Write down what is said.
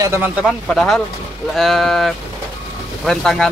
Ya teman-teman, padahal rentangan.